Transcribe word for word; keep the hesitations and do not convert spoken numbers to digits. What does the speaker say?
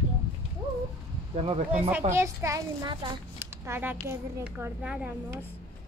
Ya nos dejó un mapa. Pues Aquí está el mapa para que recordáramos.